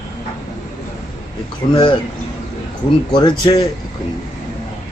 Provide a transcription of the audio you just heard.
খুন করেছে। খুন।